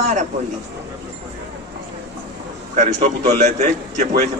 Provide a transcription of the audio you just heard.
Πάρα πολύ. Ευχαριστώ που το λέτε και που έχετε.